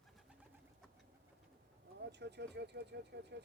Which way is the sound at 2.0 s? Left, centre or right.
Right.